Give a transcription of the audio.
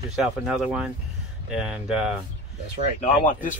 Yourself another one, and that's right. No, I want this.